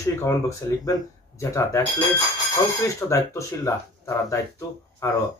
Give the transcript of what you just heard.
comment বক্সে লিখবেন, যেটা দেখলে সংশ্লিষ্ট দায়িত্বশীলরা তারা দায়িত্ব আরো